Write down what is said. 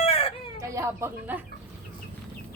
Kayabang na.